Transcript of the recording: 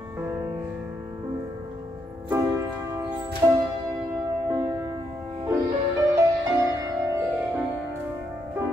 (no speech)